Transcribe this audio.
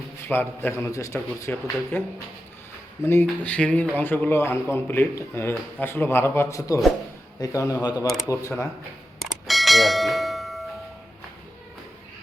Flat দেখানোর চেষ্টা করছি আপনাদেরকে। মানে সিঁড়ির অংশগুলো আনকমপ্লিট, আসলে ভাড়া পাচ্ছে তো এই কারণে হয়তো বা করছে না, এই আর কি।